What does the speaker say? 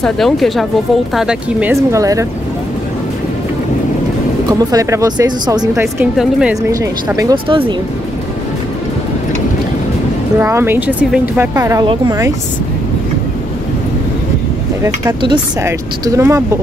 Calçadão, que eu já vou voltar daqui mesmo, galera. E como eu falei pra vocês, o solzinho tá esquentando mesmo, hein, gente? Tá bem gostosinho. Provavelmente esse vento vai parar logo mais. Aí vai ficar tudo certo, tudo numa boa.